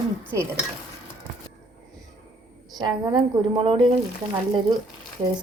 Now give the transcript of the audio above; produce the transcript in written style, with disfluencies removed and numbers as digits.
Mix ചെയ്തെടുക്കാം. ശകലം കുരുമുളക് പൊടികൾ ഇട്ട് നല്ലൊരു ടേസ്റ്റ്.